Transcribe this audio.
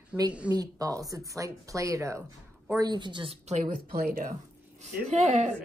Make meatballs. It's like Play-Doh. Or you could just play with Play-Doh.